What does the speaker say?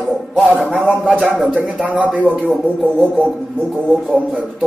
喎！哇！琴晚我冚家鏟梁振英打電話俾我，叫我唔好告嗰個，唔好告嗰個，咁咪多。